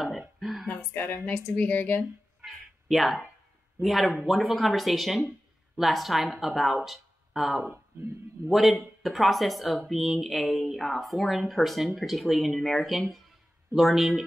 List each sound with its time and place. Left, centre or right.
0.4 s a sound: centre
0.9 s a woman's voice: left
2.4 s cat: centre
3.8 s speech: centre
7.6 s speech: right
8.5 s speech: centre